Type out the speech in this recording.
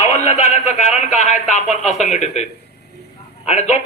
डावललं जाण्याचं कारण काय आहे? तर आपण असंघटित आहेत. आणि जो.